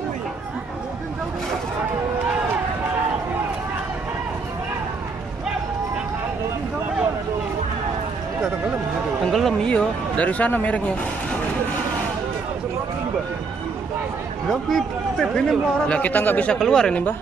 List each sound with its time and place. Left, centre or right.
9.2 s a sound: centre
9.7 s speech: centre
14.5 s speech: centre
15.3 s speech: centre
16.0 s speech: left
16.5 s speech: centre